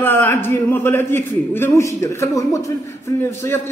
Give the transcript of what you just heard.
عندي المرضى اللي عندي يكفيني. وإذا واش يدير؟ يخلوه يموت في سيارة.